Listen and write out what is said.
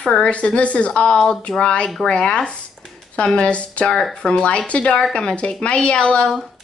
First, and this is all dry grass, so I'm going to start from light to dark. I'm going to take my yellow.